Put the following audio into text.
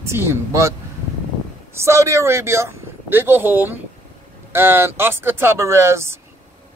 Team. But Saudi Arabia, they go home, and Oscar Tabarez.